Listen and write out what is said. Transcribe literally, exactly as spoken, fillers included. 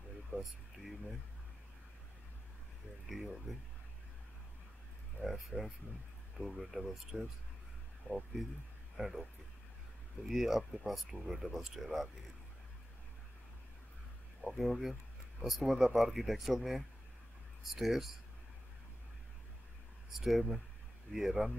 मेरे पास डी में डी हो गई, एफ एफ में two way double stairs, okay ji and okay. तो ये आपके पास two way double stair आ गई जी, ओके हो गया। उसके बाद आप आर्किटेक्चर में स्टेयर्स, स्टेयर में ये रन।